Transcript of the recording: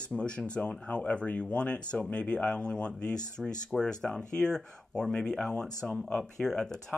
Motion zone however you want it. So maybe I only want these three squares down here, or maybe I want some up here at the top.